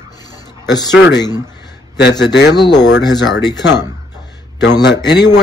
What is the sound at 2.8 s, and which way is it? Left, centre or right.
Speech, left.